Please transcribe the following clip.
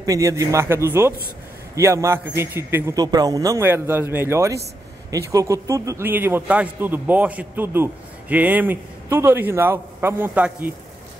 Dependendo de marca dos outros, e a marca que a gente perguntou para um não era das melhores. A gente colocou tudo linha de montagem, tudo Bosch, tudo GM, tudo original para montar aqui.